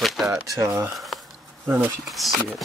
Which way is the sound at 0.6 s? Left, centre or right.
Right.